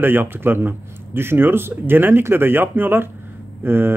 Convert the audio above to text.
Yaptıklarını düşünüyoruz. Genellikle de yapmıyorlar.